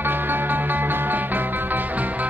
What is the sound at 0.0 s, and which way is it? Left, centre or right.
Music, right.